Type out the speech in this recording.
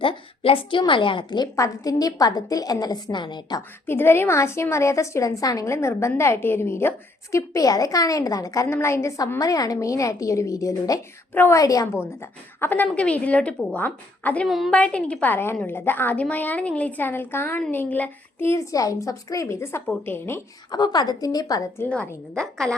Plus 2 മലയാളത്തിലെ പദത്തിന്റെ പദത്തിൽ എന്ന ലെസണാണ് കേട്ടോ. അപ്പോൾ ഇതുവരെയും ആശയം അറിയാത്ത സ്റ്റുഡൻസ് ആണെങ്കിൽ നിർബന്ധമായിട്ട് ഈ ഒരു വീഡിയോ സ്കിപ്പ് ചെയ്യാതെ കാണേണ്ടതാണ്. കാരണം നമ്മൾ അതിന്റെ സമ്മറിയാണ് മെയിനായിട്ട് ഈ ഒരു വീഡിയോയിലൂടെ പ്രൊവൈഡ് ചെയ്യാൻ പോകുന്നത്. അപ്പം നമുക്ക് വീഡിയോയിലോട്ട് പോവാം. അതിന് മുമ്പായിട്ട് എനിക്ക് പറയാനുള്ളത്, ആദ്യമായാണ് നിങ്ങൾ ഈ ചാനൽ കാണുന്നതെങ്കിൽ തീർച്ചയായും സബ്സ്ക്രൈബ് ചെയ്ത് സപ്പോർട്ട് ചെയ്യണേ. അപ്പോൾ പദത്തിന്റെ പദത്തിൽ എന്ന് പറയുന്നത്.